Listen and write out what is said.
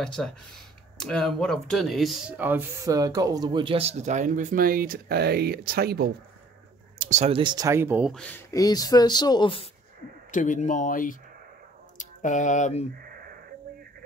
Better. What I've done is I've got all the wood yesterday and we've made a table. So this table is for sort of doing my